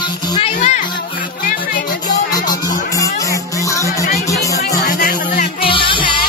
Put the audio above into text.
Hay quá. Đang hay mà vô nó lộn xộn sao? Hay mình làm theo nó mà.